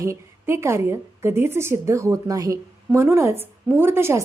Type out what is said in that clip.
ते कार्य कधीच सिद्ध होत नाही. म्हणूनच मुहूर्तशास्त्र.